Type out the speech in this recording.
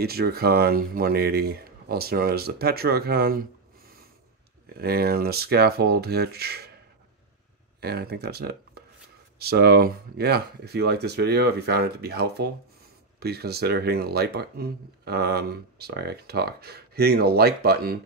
Ichirocon 180, also known as the Petrocon, and the scaffold hitch, and I think that's it. So yeah, if you like this video, if you found it to be helpful, please consider hitting the like button. Sorry, I can talk. Hitting the like button.